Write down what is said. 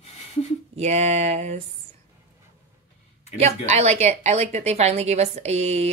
Yes. Yep, I like it. I like that they finally gave us a